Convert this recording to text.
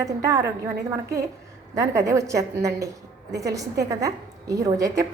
తింటే ఆరోగ్యం అనేది మనకి దానికి అదే వచ్చేస్తుందండి. అది తెలిసిందే కదా. ఈ రోజైతే.